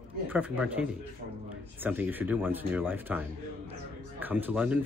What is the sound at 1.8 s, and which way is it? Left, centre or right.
Speech, centre.